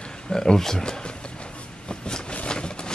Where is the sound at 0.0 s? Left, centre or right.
Centre.